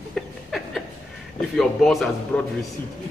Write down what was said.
If your boss has brought receipt.